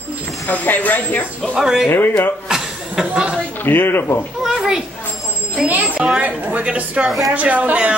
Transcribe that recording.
Okay, right here. All right. Here we go. Beautiful. All right, we're going to start with Joe now.